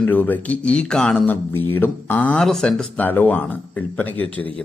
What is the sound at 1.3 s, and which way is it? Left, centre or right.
Speech, left.